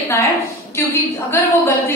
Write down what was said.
है, क्योंकि अगर वो गलती।